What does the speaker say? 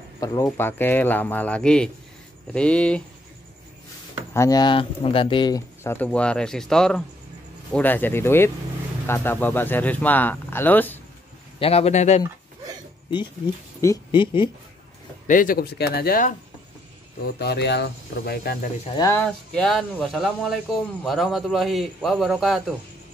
Perlu pakai lama lagi. Jadi hanya mengganti satu buah resistor udah jadi duit. Kata bapak servis mah halus ya nggak bener Den? Ih, ih, ih, ih, ih. Jadi cukup sekian aja tutorial perbaikan dari saya. Sekian, wassalamualaikum warahmatullahi wabarakatuh.